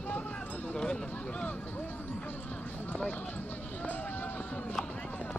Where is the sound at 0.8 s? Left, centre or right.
Centre.